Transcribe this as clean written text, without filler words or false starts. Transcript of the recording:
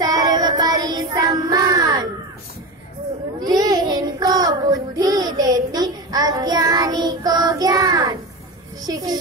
सर्वोपरि सम्मान। बुद्धिहीन को बुद्धि देती, अज्ञानी को ज्ञान। शिक्षा।